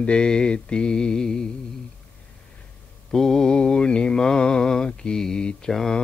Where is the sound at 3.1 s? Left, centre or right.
Centre.